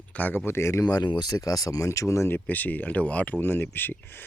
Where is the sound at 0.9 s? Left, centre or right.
Left.